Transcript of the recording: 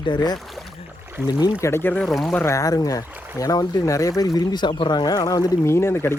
இந்த மீன் கிடைக்கிறதே ரொம்ப ரேருங்க. ஏன்னா வந்துட்டு நிறைய பேர் விரும்பி சாப்பிட்றாங்க. ஆனால் வந்துட்டு மீனே அந்த கிடைக்க.